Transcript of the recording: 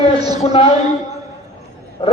వేసుకున్నాయి.